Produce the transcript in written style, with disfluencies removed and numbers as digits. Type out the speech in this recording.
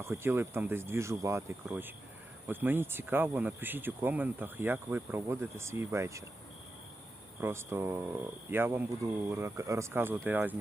Хотіли б там десь двіжувати, коротше. От мені цікаво, напишіть у коментах, як ви проводите свій вечір. Просто я вам буду розказувати різні.